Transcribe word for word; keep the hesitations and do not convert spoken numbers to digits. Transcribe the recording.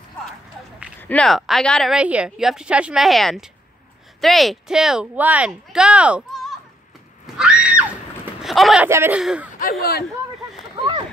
No, I got it right here. You have to touch my hand. Three, two, one, go! Oh my god, damn it. I won.